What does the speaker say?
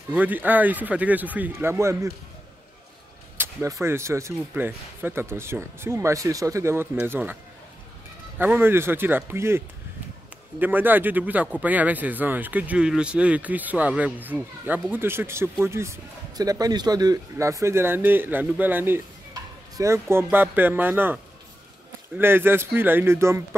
Ils vont dire, ah, je suis fatigué, je souffre, la mort est mieux. Mes frères et sœurs, s'il vous plaît, faites attention. Si vous marchez, sortez de votre maison là. Avant même de sortir là, priez. Demandez à Dieu de vous accompagner avec ses anges. Que Dieu, le Seigneur Jésus-Christ, soit avec vous. Il y a beaucoup de choses qui se produisent. Ce n'est pas une histoire de la fin de l'année, la nouvelle année. C'est un combat permanent. Les esprits là, ils ne dorment pas.